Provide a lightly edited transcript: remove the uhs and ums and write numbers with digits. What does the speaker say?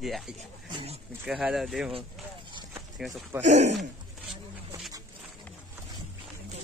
Ya, ya. Nikaha da·ode mo. Chinga sokba.